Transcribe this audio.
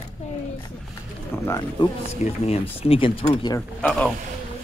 Where is it? Hold on. Oops, excuse me. I'm sneaking through here. Uh-oh.